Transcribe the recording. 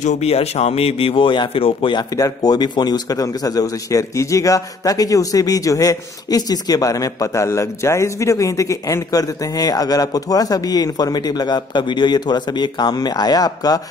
जो भी यार Xiaomi, Vivo या फिर Oppo या फिर यार कोई भी फोन यूज करते हैं उनके साथ जरूर से शेयर कीजिएगा, ताकि जो उसे भी जो है इस चीज के बारे में पता लग जाए। इस वीडियो को यहीं तक एंड कर देते हैं। अगर आपको थोड़ा सा भी ये इन्फॉर्मेटिव लगा आपका वीडियो, ये थोड़ा सा भी ये काम में आया आपका,